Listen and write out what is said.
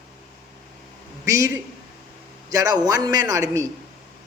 বীর, যারা one man army.